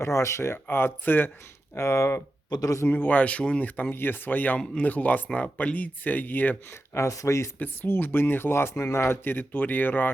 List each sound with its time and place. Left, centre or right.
0.0 s speech: left
0.5 s speech: left
1.7 s speech: left
2.6 s a man's voice: left
2.8 s speech: left
6.7 s speech: left
7.1 s speech: left
7.6 s speech: left
9.2 s speech: left